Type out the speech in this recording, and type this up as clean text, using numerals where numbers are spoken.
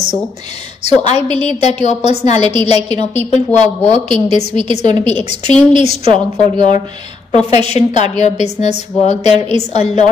So I believe that your personality, like, you know, people who are working this week is going to be extremely strong for your profession, career, business, work. There is a lot.